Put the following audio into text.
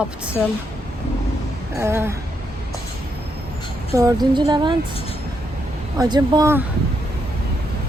Yaptım. Dördüncü Levent acaba.